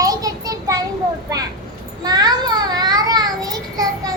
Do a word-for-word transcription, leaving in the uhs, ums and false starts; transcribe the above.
Bike எடுத்து கிளம்பி வைப்பேன். மாமா வாரான், வீட்டில்.